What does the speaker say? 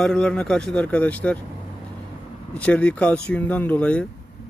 Ağrılarına karşı da arkadaşlar içerdiği kalsiyumdan dolayı.